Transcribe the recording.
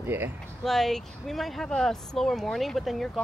Yeah. Like, we might have a slower morning, but then you're gone.